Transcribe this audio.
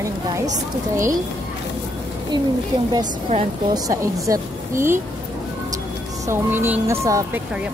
Morning, guys. Today, i-meet yung best friend ko sa Exit E. So, meaning nasa Victoria.